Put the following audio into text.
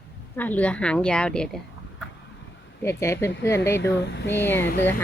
เรือหางยาวเดี๋ยวจะให้เพื่อนๆได้ดูนี่เรือห